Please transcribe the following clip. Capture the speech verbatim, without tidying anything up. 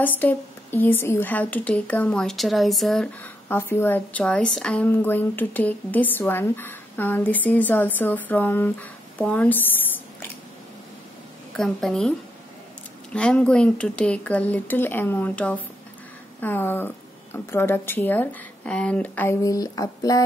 First step is you have to take a moisturizer of your choice. I am going to take this one. Uh, this is also from Pond's company. I am going to take a little amount of uh, product here and I will apply.